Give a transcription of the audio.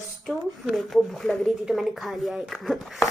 To मेरे को भूख लग रही थी तो मैंने खा लिया एक।